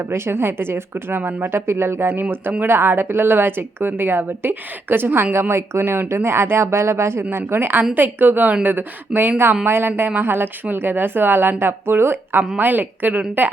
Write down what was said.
Celebrations అయితే చేసుకుంటున్నాం అనమాట. పిల్లలు కానీ మొత్తం కూడా ఆడపిల్లల బ్యాచ్ ఎక్కువ ఉంది కాబట్టి కొంచెం హంగామా ఎక్కువనే ఉంటుంది. అదే అబ్బాయిల బ్యాచ్ ఉందనుకోండి అంత ఎక్కువగా ఉండదు. మెయిన్గా అమ్మాయిలు అంటే మహాలక్ష్ములు కదా! సో అలాంటప్పుడు అమ్మాయిలు ఎక్కడుంటే